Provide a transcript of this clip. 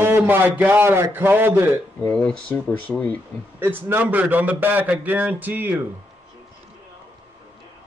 Oh my god, I called it. But it looks super sweet. It's numbered on the back, I guarantee you.